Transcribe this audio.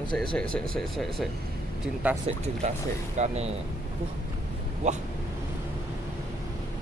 Sik sik sik sik sik sik. Cinta sik, cinta sik ikane. Wah.